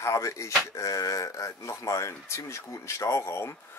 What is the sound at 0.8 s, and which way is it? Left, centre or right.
Speech, left.